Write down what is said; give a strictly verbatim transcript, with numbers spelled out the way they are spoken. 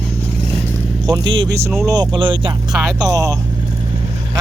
คนที่พิษณุโลกก็เลยจะขายต่อ